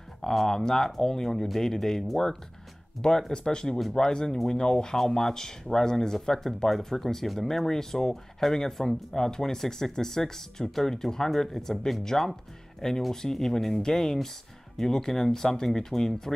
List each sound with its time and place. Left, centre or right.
0.2 s speech: centre